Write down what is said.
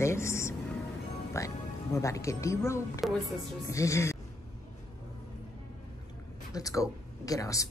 This, but we're about to get derobed. Let's go get our